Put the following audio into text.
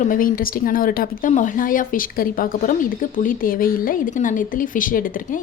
ரொம்பவே இன்ட்ரெஸ்டிங்கான ஒரு டாபிக் தான் மொஹ்லாயா ஃபிஷ் கறி பார்க்க போகிறோம். இதுக்கு புளி தேவையில்லை. இதுக்கு நான் நெத்திலி ஃபிஷ் எடுத்திருக்கேன்.